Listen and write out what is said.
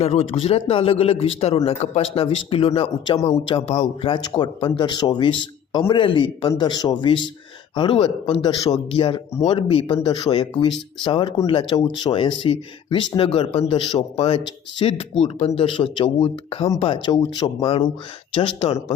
રોજ ગુજરાતના અલગ અલગ વિસ્તારોના કપાસના 20 કિલોના ઊંચામાં ઊંચા ભાવ: રાજકોટ 1520, અમરેલી 1520, હળવદ 1511, મોરબી 1521, સાવરકુંડલા 1480, વિસનગર 1505, સિદ્ધપુર 1514, ખાંભા 1492, જસદણ.